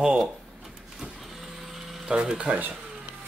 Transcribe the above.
后大家可以看一下。